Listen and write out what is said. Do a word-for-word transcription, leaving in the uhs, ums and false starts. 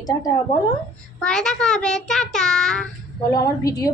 Tata বলো। পরে দেখা হবে, টাটা। বলো আমার ভিডিও।